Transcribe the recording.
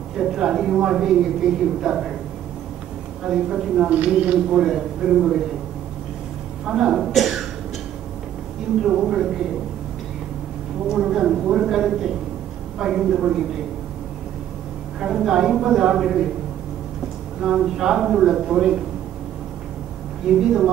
சற்று அதிகமாக இங்கே பேசிவிட்டார்கள். அதை பற்றி நான் மீண்டும் கூற விரும்பவில்லை. ஆனால் இன்று உங்களுடன் ஒரு கருத்தை பகிர்ந்து கொள்கின்றேன். கடந்த 50 ஆண்டுகளில் நான் சார்ந்துள்ள துறை எவ்விதமாக